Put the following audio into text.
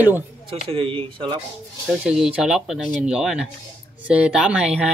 Luôn. Số series sau lóc. Số series sau lóc anh em nhìn rõ rồi nè. C822.